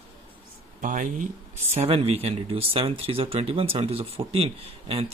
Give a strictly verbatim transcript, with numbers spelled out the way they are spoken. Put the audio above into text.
By seven we can reduce. seven threes are twenty-one, seven twos are fourteen, and